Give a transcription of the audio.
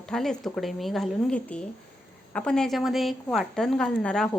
मोठालेच तुकडे मी घालून घेते. आपण याच्यामध्ये एक वाटण घालणार आहोत.